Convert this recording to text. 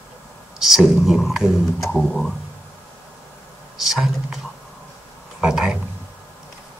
Sự nhiễm từ của sắt và thép.